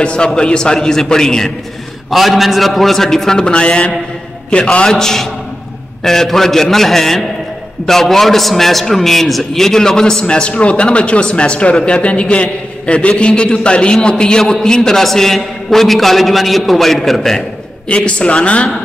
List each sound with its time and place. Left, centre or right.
0.0 s a man's voice: centre
2.0 s a man's voice: centre
17.8 s a man's voice: left